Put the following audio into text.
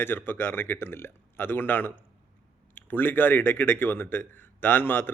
ചെറുപ്പക്കാരനെ കിട്ടുന്നില്ല. അതുകൊണ്ടാണ് പുള്ളിക്കാരി ഇടയ്ക്കിടയ്ക്ക് വന്നിട്ട് താൻ മാത്രം.